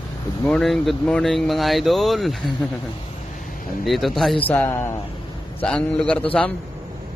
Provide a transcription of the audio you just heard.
Good morning mga idol. Andito tayo sa saang lugar to, Sam?